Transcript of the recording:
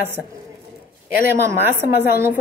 Ela é uma massa, mas ela não foi.